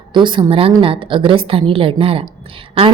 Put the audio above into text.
तो समरांगणात अग्रस्थानी लढणारा.